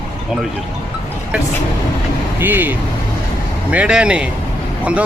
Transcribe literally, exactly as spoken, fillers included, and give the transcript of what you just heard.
మనవి చేస్తున్నాం. ఈ మేడేని పంతొమ్మిది.